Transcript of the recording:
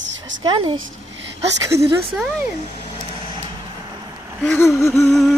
Ich weiß gar nicht. Was könnte das sein?